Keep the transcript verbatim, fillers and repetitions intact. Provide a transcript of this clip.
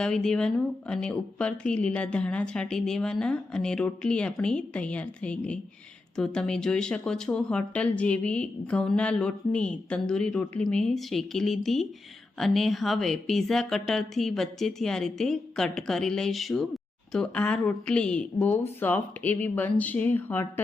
લગાવી દેવાનું અને ઉપરથી લીલા ધાણા છાંટી દેવાના અને રોટલી આપણી તૈયાર થઈ ગઈ. તો તમે જોઈ શકો છો, હોટલ જેવી ઘઉંના લોટની તંદૂરી રોટલી મેં શેકી લીધી અને હવે પીઝા કટરથી વચ્ચેથી આ રીતે કટ કરી લઈશું. તો આ રોટલી બહુ સોફ્ટ એવી બનશે હોટલ.